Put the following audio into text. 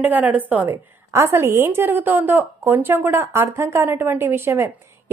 గా నడుస్తోంది. అసలు ఏం జరుగుతోందో కొంచెం కూడా అర్థం కానటువంటి విషయమే.